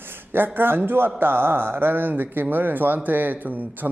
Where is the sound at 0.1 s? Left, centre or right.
Right.